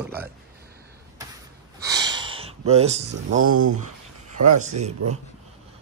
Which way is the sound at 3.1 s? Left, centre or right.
Right.